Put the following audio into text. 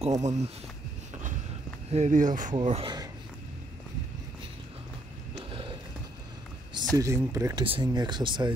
Common area for sitting, practicing, exercising.